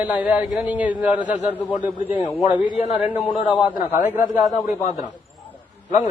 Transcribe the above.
எல்லாம் இதா இருக்கிறேன். நீங்க இந்த ரிசல்ட்ஸ் எடுத்து போட்டு இப்படி செய்யுங்க. உங்களோட வீடியோ நான் 2-3 தடவை பார்த்தேன். கதைக்கிறதுக்காக தான் அப்படி பார்த்தேன்.